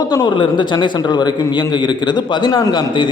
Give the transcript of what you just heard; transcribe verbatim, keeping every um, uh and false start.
போத்தனூரிலிருந்து Chennai central வரைக்கும் இயங்க இருக்கிறது. பதினான்காம் தேதி.